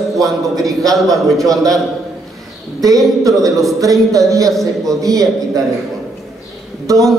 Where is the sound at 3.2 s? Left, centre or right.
Right.